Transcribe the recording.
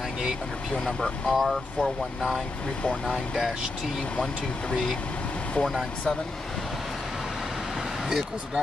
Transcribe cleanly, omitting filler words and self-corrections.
98 under PO number R419349-T123497. Vehicles are